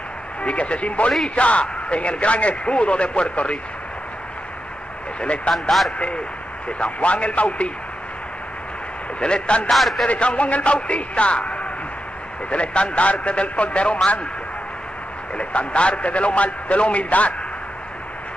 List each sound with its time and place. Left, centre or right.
0.4 s speech: left
5.2 s speech: left
5.5 s speech: centre
6.8 s speech: left
9.2 s a man's voice: left
9.7 s speech: centre
10.0 s speech: left
15.3 s speech: left